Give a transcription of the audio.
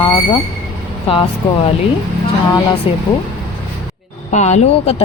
బాగా కాసుకోవాలి చాలాసేపు. పాలు ఒక